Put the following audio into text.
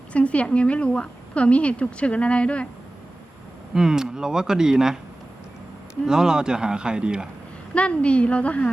เสี่ยงๆไงไม่รู้อะเผื่อมีเหตุฉุกเฉินอะไรด้วย อืม เราว่าก็ดีนะ แล้วเราจะหาใครดีล่ะ นั่นดีเราจะหา